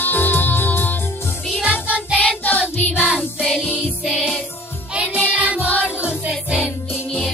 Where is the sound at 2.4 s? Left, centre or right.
Left.